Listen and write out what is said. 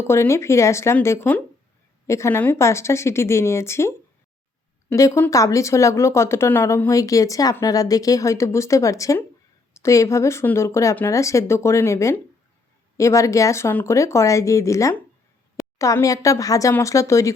করে নিয়ে ফিরে আসলাম। দেখুন, এখানে আমি 5টা সিটি দিয়ে নিয়েছি। দেখুন কাবলি ছোলাগুলো কতটা নরম হয়ে গিয়েছে, আপনারা দেখেই হয়তো বুঝতে পারছেন। তো এভাবে সুন্দর করে আপনারা সেদ্ধ করে নেবেন। এবার গ্যাস অন করে কড়াই দিয়ে দিলাম। তো আমি একটা ভাজা মশলা তৈরি।